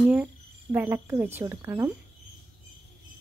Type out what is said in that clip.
ഇനി വിളക്ക് വെച്ച് കൊടുക്കണം.